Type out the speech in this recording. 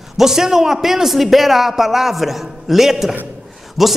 Você não apenas libera a palavra, letra. Você